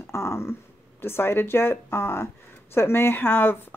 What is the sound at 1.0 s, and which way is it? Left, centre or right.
Speech, left.